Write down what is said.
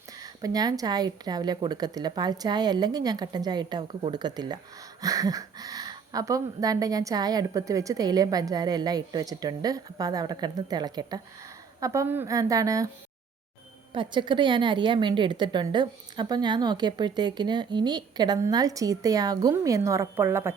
അപ്പം ഞാൻ ചായ ഇട്ട് രാവിലെ കൊടുക്കത്തില്ല. പാൽ ചായ അല്ലെങ്കിൽ ഞാൻ കട്ടൻ ചായ ഇട്ട് അവൾക്ക് കൊടുക്കത്തില്ല. അപ്പം ദാണ്ട് ഞാൻ ചായ അടുപ്പത്ത് വെച്ച് തേയിലയും പഞ്ചാരയും എല്ലാം ഇട്ട് വെച്ചിട്ടുണ്ട്. അപ്പോൾ അത് അവിടെ കിടന്ന് തിളക്കട്ടെ. അപ്പം എന്താണ്, പച്ചക്കറി ഞാൻ അരിയാൻ വേണ്ടി എടുത്തിട്ടുണ്ട്. അപ്പം ഞാൻ നോക്കിയപ്പോഴത്തേക്കിന് ഇനി കിടന്നാൽ ചീത്തയാകും എന്നുറപ്പുള്ള.